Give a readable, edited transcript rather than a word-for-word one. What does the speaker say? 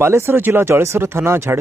ବାଲେଶ୍ୱର ଜିଲ୍ଲା ଜଳେଶ୍ୱର ଥାନା।